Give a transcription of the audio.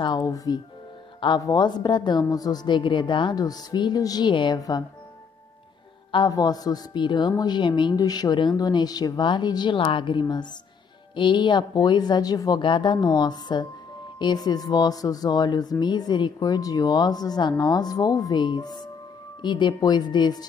Salve. A vós bradamos os degredados filhos de Eva. A vós suspiramos, gemendo e chorando neste vale de lágrimas. Eia, pois, advogada nossa, esses vossos olhos misericordiosos a nós volveis. E depois deste